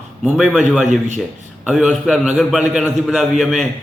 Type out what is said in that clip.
મુંબઈમાં જોવા જેવી છે. આવી હોસ્પિટલ નગરપાલિકા નથી બનાવી, અમે.